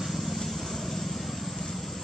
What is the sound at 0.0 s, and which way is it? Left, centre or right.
Vehicle, centre.